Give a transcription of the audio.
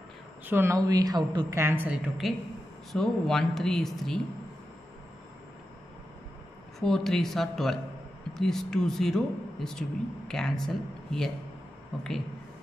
So now we have to cancel it. Okay, so 1 3 is 3, 4 3s are 12. This 2 0 is to be cancelled here. Okay.